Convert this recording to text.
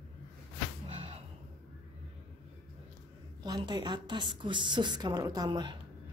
Wow. Lantai atas khusus kamar utama.